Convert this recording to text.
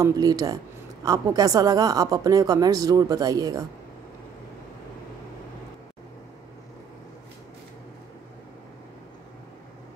Complete है। आपको कैसा लगा आप अपने कमेंट्स ज़रूर बताइएगा।